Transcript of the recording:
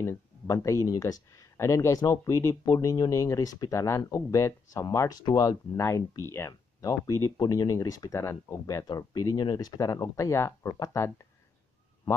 Bantayin ninyo, guys. And then guys, no, pwede po ninyo ning respetaran og bet sa March 12, 9 PM. No, pwede po ninyo ning respetaran og bet or pwede ninyo ning respetaran og taya or patad.